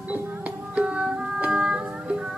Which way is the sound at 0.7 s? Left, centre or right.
Centre.